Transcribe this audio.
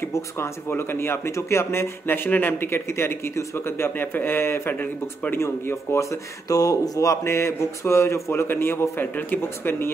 की बुक्स कहाँ से फॉलो करनी है आपने, जो कि आपने national and MT cat की तैयारी की थी उस वक्त भी आपने फेडरल की बुक्स पढ़ी होंगी ऑफ कोर्स, तो वो आपने बुक्स जो फॉलो करनी है वो फेडरल की बुक्स करनी है।